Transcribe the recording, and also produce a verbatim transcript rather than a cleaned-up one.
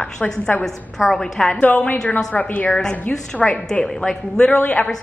Like since I was probably ten. So many journals throughout the years. I used to write daily, like literally every